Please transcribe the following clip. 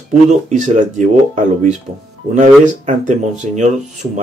Pudo y se las llevó al obispo. Una vez ante Monseñor.